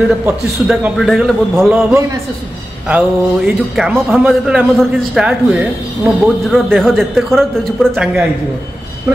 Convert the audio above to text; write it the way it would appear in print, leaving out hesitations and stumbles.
25 ସୁଦ୍ଧା କମ୍ପ୍ଲିଟ୍ ହେଇଗଲେ ବହୁତ ଭଲ ହେବ। ଆଉ ଏଇ ଯେଉଁ କାମ ଫାମ ଯେତେବେଳେ ଆମ ଧର କିଛି ଷ୍ଟାର୍ଟ ହୁଏ, ମୋ ବୋଉର ଦେହ ଯେତେ ଖରାପ, ସେ ପୁରା ଚାଙ୍ଗା ହେଇଯିବ।